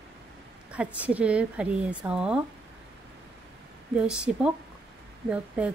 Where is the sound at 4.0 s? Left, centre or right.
Centre.